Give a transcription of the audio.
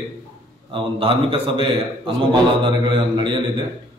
ಒಂದು ಧಾರ್ಮಿಕ ಸಭೆ ಹನುಮ ಮಾಲಾಧಾರಿಗಳ ನಡೆಯಲಿದೆ.